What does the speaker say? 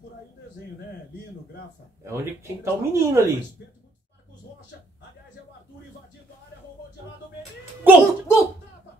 É onde tinha que estar o menino ali. Gol! Gol!